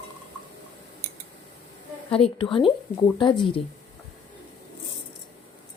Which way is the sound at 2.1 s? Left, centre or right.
Left.